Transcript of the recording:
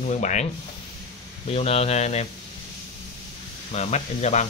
Nguyên bản Pioneer ha anh em, mà made in Japan.